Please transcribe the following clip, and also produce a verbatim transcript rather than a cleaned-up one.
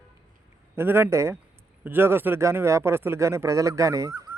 ఎందుకంటే ఉద్యోగస్తులకు కానీ, వ్యాపారస్తులకు కానీ, ప్రజలకు కానీ.